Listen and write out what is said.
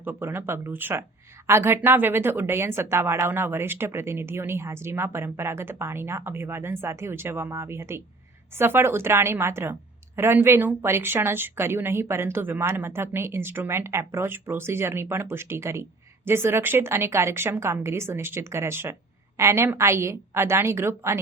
મહત્વપૂર્ણ પગલું છે. આ ઘટના વિવિધ ઉડ્ડયન સત્તાવાળાઓના વરિષ્ઠ પ્રતિનિધિઓની હાજરીમાં પરંપરાગત પાણીના અભિવાદન સાથે ઉજવવામાં આવી હતી. સફળ ઉતરાણે માત્ર રનવેનું પરીક્ષણ જ કર્યું નહીં, પરંતુ વિમાન મથકની ઇન્સ્ટ્રુમેન્ટ એપ્રોચ પ્રોસિજરની પણ પુષ્ટિ કરી, જે સુરક્ષિત અને કાર્યક્ષમ કામગીરી સુનિશ્ચિત કરે છે. એનએમઆઈએ અદાણી ગ્રુપ અને